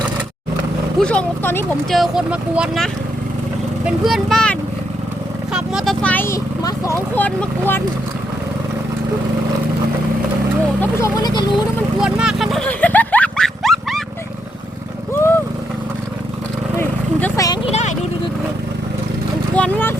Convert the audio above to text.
ผู้ชมครับตอนนี้ผมเจอคนมากวนนะ เป็นเพื่อนบ้าน ขับมอเตอร์ไซค์มาสองคนมากวน โอ้โหท่านผู้ชมก็น่าจะรู้นะมันกวนมากขนาดไหน เฮ้ยผมจะแซงให้ได้ดูดูดูดู มันกวนมาก